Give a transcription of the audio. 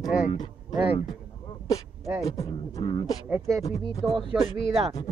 Ey, ey, ey. Este pibito se olvida.